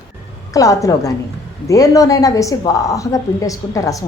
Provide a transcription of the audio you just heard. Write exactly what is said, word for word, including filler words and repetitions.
క్లాత్లో కానీ దేనిలోనైనా వేసి బాగా పిండేసుకుంటే రసం.